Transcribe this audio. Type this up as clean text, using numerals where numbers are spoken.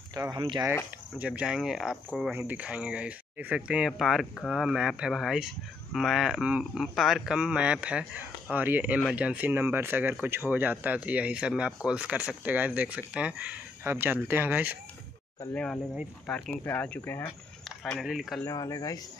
तो अब हम जब जाएंगे आपको वहीं दिखाएंगे गाइस। देख सकते हैं ये पार्क का मैप है गाइस, पार्क का मैप है। और ये इमरजेंसी नंबर्स अगर कुछ हो जाता है तो यही सब में आप कॉल्स कर सकते हैं गाइस, देख सकते हैं। अब चलते हैं गाइस, निकलने वाले गाइस, पार्किंग पे आ चुके हैं, फाइनली निकलने वाले गाइस।